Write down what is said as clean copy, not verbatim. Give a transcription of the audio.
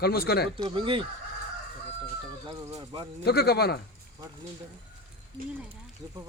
కళ్ళు మూసుకొని. మింగి. తొక్కు కబానా.